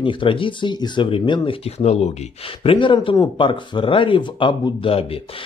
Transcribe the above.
Традиций и современных технологий. Примером тому парк Феррари в Абу-Даби.